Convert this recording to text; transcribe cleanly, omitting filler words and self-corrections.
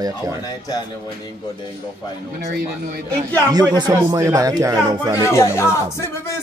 Car. I want to tell you when he go there and go find out. I don't really know it. You go some woman you buy a car now from the owner when have it.